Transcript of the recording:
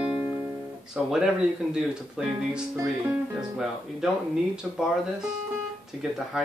So whatever you can do to play these three as well. You don't need to bar this to get the high.